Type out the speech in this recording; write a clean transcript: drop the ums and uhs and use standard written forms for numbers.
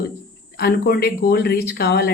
అనుకోండి goal reach కావాలంటే.